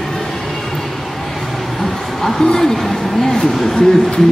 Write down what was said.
当てないできましたね。そうですね、セーフティー。